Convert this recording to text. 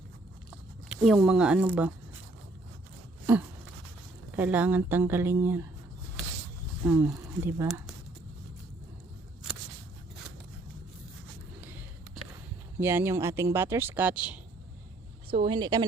Yung mga ano ba? Kailangan tanggalin yan. Di ba? Yan yung ating butterscotch. So, hindi kami